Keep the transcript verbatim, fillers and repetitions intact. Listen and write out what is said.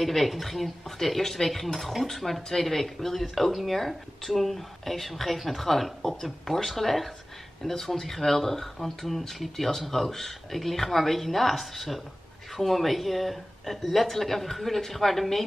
Week ging het, of de eerste week ging het goed, maar de tweede week wilde hij het ook niet meer. Toen heeft ze op een gegeven moment gewoon op de borst gelegd. En dat vond hij geweldig, want toen sliep hij als een roos. Ik lig er maar een beetje naast of zo. Ik voel me een beetje letterlijk en figuurlijk, zeg maar, de